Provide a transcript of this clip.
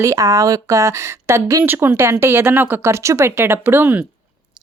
ఆ యొక్క తగ్గించుకుంటే అంటే ఏదన్నా ఒక ఖర్చు పెట్టేటప్పుడు.